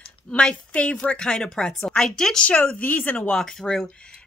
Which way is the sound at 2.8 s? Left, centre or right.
Left.